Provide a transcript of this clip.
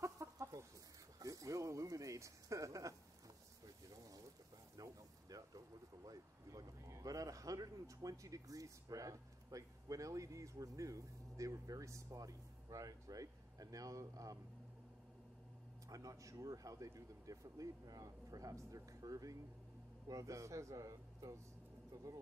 It will illuminate. It's like you don't want to look at that. Nope. Yeah, don't look at the light. Be like a But at 120 degree spread, like when LEDs were new, they were very spotty. Right. Right? And now I'm not sure how they do them differently. Yeah. Perhaps they're curving. Well, this has the little.